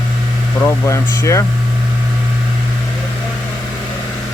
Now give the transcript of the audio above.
Пробуємо ще.